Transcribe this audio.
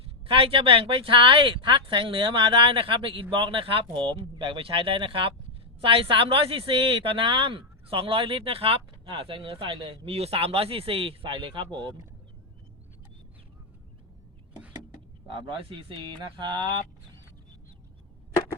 ใครจะแบ่งไปใช้ทักแสงเหนือมาได้นะครับใน inbox นะครับผมแบ่งไปใช้ได้นะครับ ใส่ 300ซีซีต่อน้ำ200 ลิตรนะครับแสงเหนือใส่เลย มีอยู่ 300ซีซีใส่เลยครับผม 300ซีซีนะครับ